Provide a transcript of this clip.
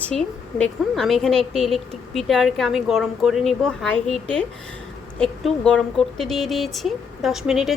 দেখুন, আমি এখানে একটি ইলেকট্রিক বিটারকে আমি গরম করে নিব। হাই হিটে একটু গরম করতে দিয়ে দিয়েছি। 10 মিনিটের।